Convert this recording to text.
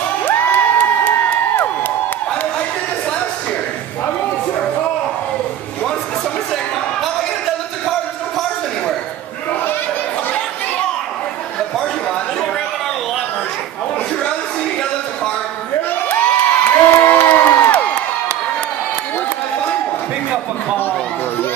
I did this last year. I want your car. You want somebody say, how am I going to deadlift a car? There's no cars anywhere. The parking lot. The parking lot. We'll grab it out of the lot, Marshall. Would you rather see me deadlift a car? Yeah. Where can I find one? Pick up a car.